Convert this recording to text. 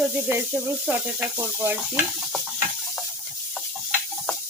যে ভেজিটেবল সটেটা করবো আর কি।